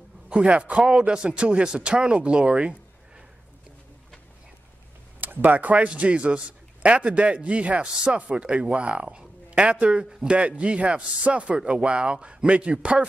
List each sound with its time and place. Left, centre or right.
0.3 s a man's voice: centre
5.2 s a man's voice: right